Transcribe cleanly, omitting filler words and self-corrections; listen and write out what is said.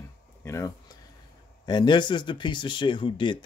You know? And this is the piece of shit who did